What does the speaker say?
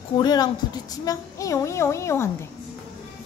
고래랑 부딪히면 이용 이용 이용 한대.